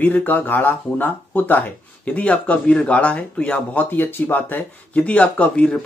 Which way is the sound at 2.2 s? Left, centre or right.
Left.